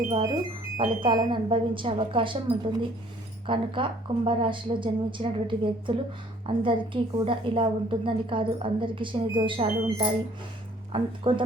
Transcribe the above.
వారు ఫలితాలను అనుభవించే అవకాశం ఉంటుంది. కనుక కుంభరాశిలో జన్మించినటువంటి వ్యక్తులు అందరికీ కూడా ఇలా ఉంటుందని కాదు, అందరికీ శని దోషాలు ఉంటాయి. కొంత.